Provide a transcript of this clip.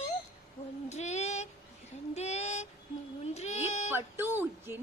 1 2 3. பட்டு.